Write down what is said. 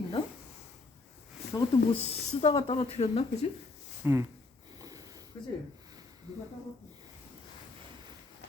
있나? 저것도 뭐 쓰다가 떨어뜨렸나? 그지? 응. 그지? 누가 떨어뜨렸?